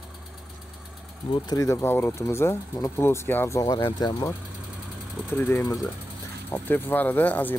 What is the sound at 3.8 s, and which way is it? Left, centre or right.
Speech, left.